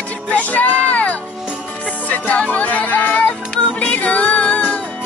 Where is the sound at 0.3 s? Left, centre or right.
Left.